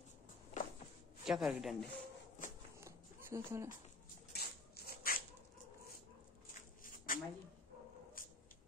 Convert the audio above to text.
क्या करेगी डंडे? इसको थोड़ा। अम्मा जी।